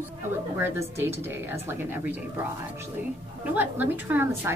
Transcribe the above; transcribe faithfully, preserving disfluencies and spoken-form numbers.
I would wear this day to day as like an everyday bra, actually. You know what? Let me try on the size.